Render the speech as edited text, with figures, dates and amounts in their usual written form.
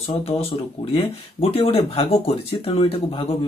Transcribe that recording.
10, 10ରୁ 20, ଗୋଟିଏ ଗୋଟିଏ ଭାଗ କରିଛି। ତେଣୁ ଏଇଟାକୁ ଭାଗ।